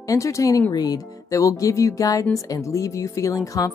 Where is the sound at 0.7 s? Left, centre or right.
Left.